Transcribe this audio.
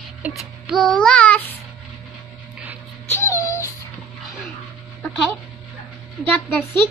It's plus cheese. Okay. Drop the